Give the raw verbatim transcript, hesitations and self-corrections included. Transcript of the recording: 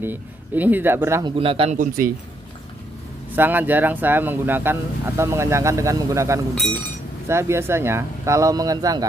Ini tidak pernah menggunakan kunci. Sangat jarang saya menggunakan atau mengencangkan dengan menggunakan kunci. Saya biasanya kalau mengencangkan